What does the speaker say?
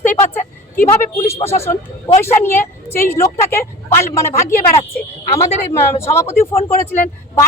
বুঝতেই পারছেন কিভাবে পুলিশ প্রশাসন পয়সা নিয়ে সেই লোকটাকে মানে ভাগিয়ে বেড়াচ্ছে। আমাদের সভাপতিও ফোন করেছিলেন।